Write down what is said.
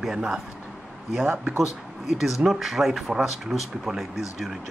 Be unearthed. Yeah, because it is not right for us to lose people like this during.